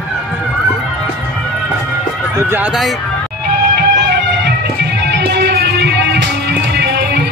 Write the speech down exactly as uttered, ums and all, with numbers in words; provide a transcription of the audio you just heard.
तो ज़्यादा ही।